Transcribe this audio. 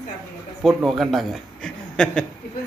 போட்டுன்னு உக்காண்டாங்க.